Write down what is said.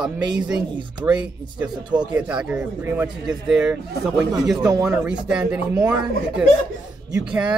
Amazing, he's great. It's just a 12k attacker. Pretty much he's just there when you just don't want to restand anymore, because you can.